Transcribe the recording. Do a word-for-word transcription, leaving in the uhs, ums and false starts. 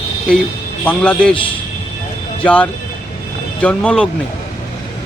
এই বাংলাদেশ যার জন্মলগ্নে।